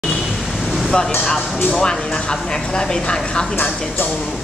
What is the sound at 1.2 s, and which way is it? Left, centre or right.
Speech, centre.